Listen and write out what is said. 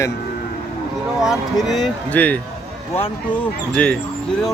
013 জি। 12 জি। 0।